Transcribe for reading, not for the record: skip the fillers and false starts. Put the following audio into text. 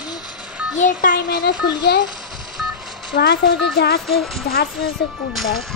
ये टाइम है ना खुल गया है, वहाँ से मुझे जहाज में से कूदना है।